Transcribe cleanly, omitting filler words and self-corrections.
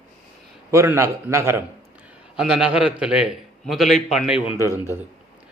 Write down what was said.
ஒரு நகரம். அந்த நகரத்திலே முதலை பண்ணை ஒன்று இருந்தது.